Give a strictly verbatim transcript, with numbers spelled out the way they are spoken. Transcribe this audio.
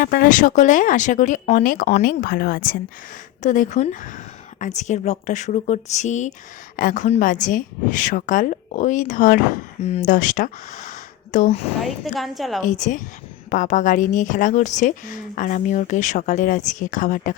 আপনারা সকলে? আশা করি অনেক অনেক ভালো আছেন। তো দেখুন, আজকের ব্লগটা শুরু করছি। এখন বাজে সকাল ওই ধর দশটা। তো গাড়িতে গান চালাও। এই যে পাপা গাড়ি নিয়ে খেলা করছে, আর আমি ওকে সকালের আজকে খাবারটা।